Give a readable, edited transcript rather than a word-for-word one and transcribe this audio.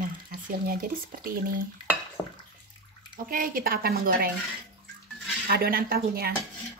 Nah, hasilnya jadi seperti ini. Oke, kita akan menggoreng adonan tahunya.